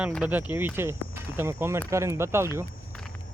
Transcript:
બધા કેવી છે એ તમે કોમેન્ટ કરીને બતાવજો.